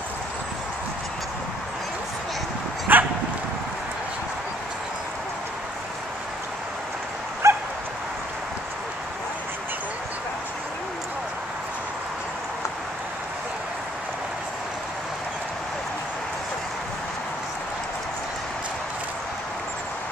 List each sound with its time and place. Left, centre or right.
2.9 s dog: right
7.4 s dog: right